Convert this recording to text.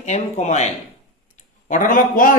M comma N. অৰ্থাৎ আমাক কোৱা।